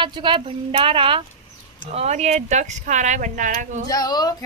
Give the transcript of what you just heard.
आ चुका है भंडारा और ये दक्ष खा रहा है भंडारा को। जाओ।